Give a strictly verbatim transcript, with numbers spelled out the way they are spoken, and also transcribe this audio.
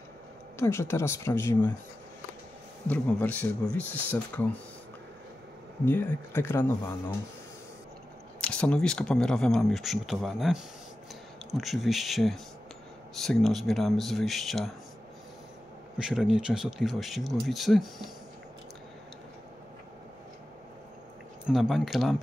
Także teraz sprawdzimy drugą wersję głowicy z cewką nieekranowaną. Stanowisko pomiarowe mam już przygotowane. Oczywiście sygnał zbieramy z wyjścia pośredniej częstotliwości w głowicy. Na bańkę lampy.